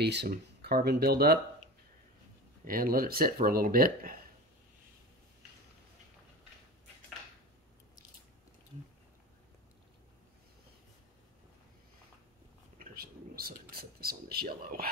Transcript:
Be some carbon buildup and let it sit for a little bit. Set this on this yellow.